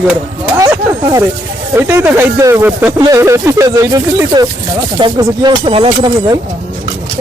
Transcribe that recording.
আরে এটাই তো খাইতে হবে বর্তমানে, ঠিক আছে, এইটা দিলেই তো সব কিছু। কি অবস্থা, ভালো আছেন আপনি ভাই?